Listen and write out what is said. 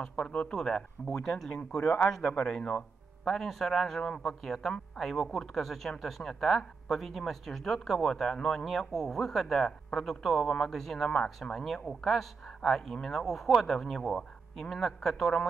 Parduotuvę, būtent link kurio aš dabar einu. Парень с оранжевым пакетом, а его куртка зачем-то снята, по видимости, ждет кого-то, но не у выхода продуктового магазина «Максима», не у касс, а именно у входа в него, именно к которому.